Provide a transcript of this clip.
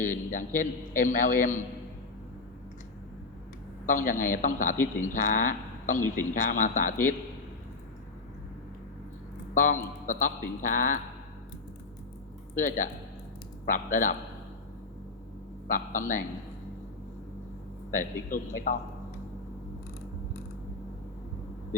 นอย่างเช่น MLM ต้องยังไงต้องสาธิตสินค้า ต้องมีสินค้ามาสาธิต ต้องสต็อกสินค้า เพื่อจะ ปรับระดับ ปรับตำแหน่ง แต่ศรีกรุงไม่ต้อง